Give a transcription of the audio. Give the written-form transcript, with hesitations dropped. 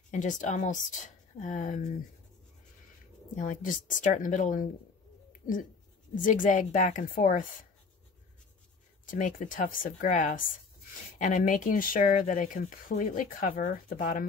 And just almost, like just start in the middle and zigzag back and forth to make the tufts of grass. And I'm making sure that I completely cover the bottom.